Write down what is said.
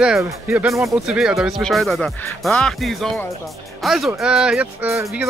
Ja, hier Ben One OCB, Alter, wisst Bescheid, Alter. Ach, die Sau, Alter. Also, jetzt, wie gesagt.